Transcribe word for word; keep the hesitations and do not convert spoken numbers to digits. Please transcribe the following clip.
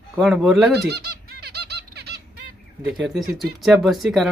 କ'ଣ ବୋର୍ ଲାଗୁଛି? ଦେଖିପାରୁଥିବେ, ସେ ଚୁପଚାପ ବସିଛି କାରଣ।